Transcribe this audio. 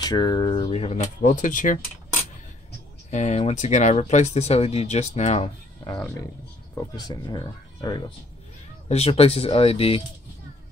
Sure we have enough voltage here. And once again, I replaced this LED just now. Let me focus in here. There we go. I just replaced this LED.